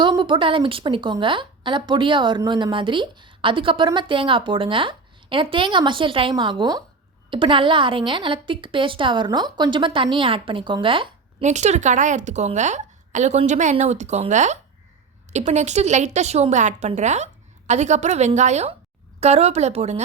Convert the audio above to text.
சோம்பு போட்டு நல்லா மிக்ஸ் பண்ணிக்கோங்க. நல்லா பொடியாக வரணும் இந்த மாதிரி. அதுக்கப்புறமா தேங்காய் போடுங்க. ஏன்னா தேங்காய் மசியல் டைம் ஆகும். இப்போ நல்லா அரைங்க. நல்லா திக் பேஸ்ட்டாக வரணும். கொஞ்சமாக தண்ணியை ஆட் பண்ணிக்கோங்க. நெக்ஸ்ட் ஒரு கடாய் எடுத்துக்கோங்க. அதில் கொஞ்சமாக எண்ணெய் ஊற்றிக்கோங்க. இப்போ நெக்ஸ்ட்டு லைட்டாக சோம்பு ஆட் பண்ணுறேன். அதுக்கப்புறம் வெங்காயம், கருவேப்பிலை போடுங்க.